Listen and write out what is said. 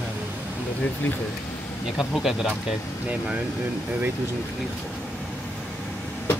Omdat hun vliegen. Je kan toch ook uit het raam kijken? Nee, maar hun weten hoe ze moeten vliegen.